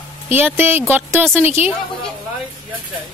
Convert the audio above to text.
ইয়াতে গৰ্ত আছে নেকি?